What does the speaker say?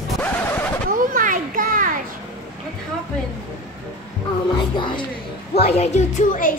Oh my gosh! What happened? Oh my gosh! Why are you two a